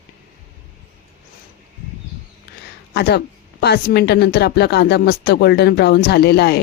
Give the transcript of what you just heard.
आता 5 मिनिटानंतर आपला कांदा मस्त गोल्डन ब्राऊन झालेला आहे.